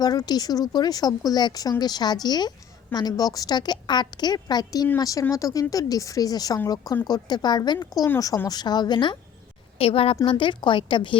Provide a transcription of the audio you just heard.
আবারও টিস্যুর উপরে সবগুলো একসঙ্গে সাজিয়ে মানে বক্সটাকে আটকে প্রায় 3 মাসের মতো কিন্তু ডিপ ফ্রিজে সংরক্ষণ করতে পারবেন, কোনো সমস্যা হবে না। এবার আপনাদের কয়েকটা।